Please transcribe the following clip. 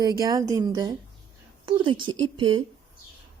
Geldiğimde buradaki ipi